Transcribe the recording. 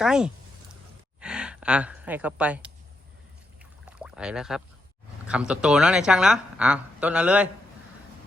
กล อ่ะ ให้เขาไป ไปแล้วครับ คำโตๆเนาะในช่างนะเอาต้นเอาเลย